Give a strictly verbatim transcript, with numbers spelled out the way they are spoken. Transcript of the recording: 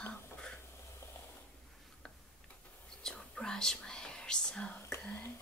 Help to brush my hair so good.